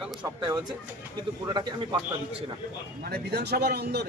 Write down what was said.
সপ্তাহে হয়েছে, কিন্তু পুরোটাকে আমি পাত্তা দিচ্ছি না। মানে বিধানসভার অন্দরে।